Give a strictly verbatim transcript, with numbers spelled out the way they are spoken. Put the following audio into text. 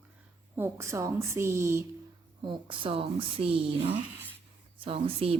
หกสองสี่ หกสองสี่เนาะ สองสี่